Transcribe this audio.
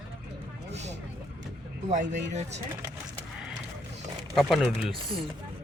Y Y রয়েছে। Kappa noodles.